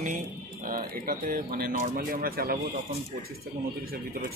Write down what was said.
এটাতে মানে নর্মালি আমরা চালাবো তখন 25 থেকে 29-এর ভিতরে।